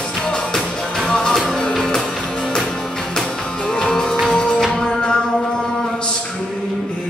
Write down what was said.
Oh, and I wanna scream.